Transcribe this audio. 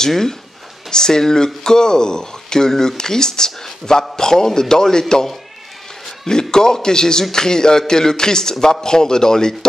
C'est le corps que le Christ va prendre dans les temps. Le corps que le Christ va prendre dans les temps.